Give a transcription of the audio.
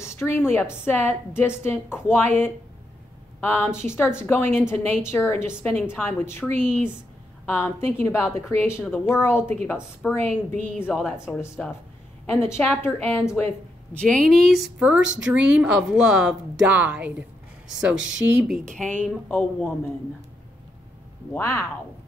Extremely upset, distant, quiet. She starts going into nature and just spending time with trees, thinking about the creation of the world, thinking about spring, bees, all that sort of stuff. And the chapter ends with Janie's first dream of love died, so she became a woman. Wow.